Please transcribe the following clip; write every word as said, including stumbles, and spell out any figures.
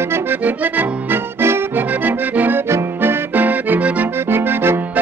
(no speech)